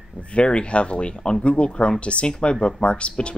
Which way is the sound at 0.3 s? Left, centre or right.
Left.